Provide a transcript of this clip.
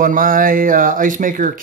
On my ice maker